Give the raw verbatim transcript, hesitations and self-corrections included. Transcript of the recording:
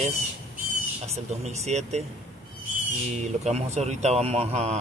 Hasta el dos mil siete. Y lo que vamos a hacer ahorita, vamos a